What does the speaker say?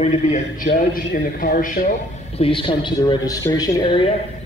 Going to be a judge in the car show, please come to the registration area.